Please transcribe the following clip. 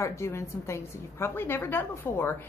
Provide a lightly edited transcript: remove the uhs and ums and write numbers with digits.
Start doing some things that you've probably never done before.